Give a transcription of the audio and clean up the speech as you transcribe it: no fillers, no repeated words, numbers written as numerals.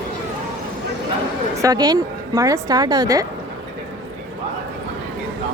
So again மழை start ஆகுது.